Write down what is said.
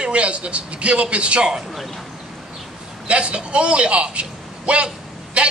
Residents to give up its charter. That's the only option. Well, that